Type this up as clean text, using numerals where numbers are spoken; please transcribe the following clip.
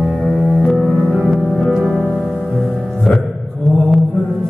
Venkovev.